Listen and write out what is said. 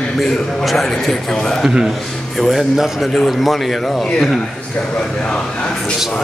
Me try to kick him out. It had nothing to do with money at all.